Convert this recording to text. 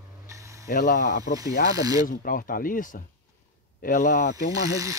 Ela apropriada mesmo para hortaliça, ela tem uma resistência.